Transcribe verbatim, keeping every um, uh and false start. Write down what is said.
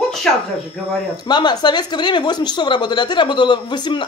Вот сейчас даже говорят. Мама, в советское время восемь часов работали, а ты работала восемь.